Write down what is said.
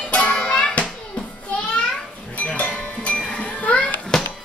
Directions, Dad. Right there. Huh?